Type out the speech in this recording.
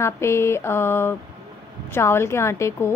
यहाँ पे चावल के आटे को।